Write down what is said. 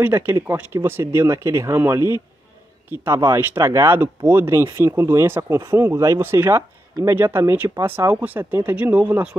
Daquele corte que você deu naquele ramo ali, que estava estragado, podre, enfim, com doença, com fungos, aí você já imediatamente passa álcool 70 de novo na sua.